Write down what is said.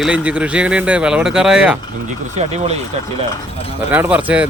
ഇഞ്ചി കൃഷി എങ്ങനെയുണ്ട്? വിളവെടുക്കാറായ? ഇഞ്ചി കൃഷി അടിപൊളി. ചട്ടിയിലെ ഒരെണ്ണാട് പറിച്ചേ.